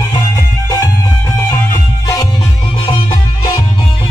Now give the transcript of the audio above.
(no speech)